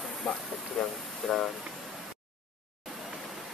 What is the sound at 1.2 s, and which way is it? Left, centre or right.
Speech, centre.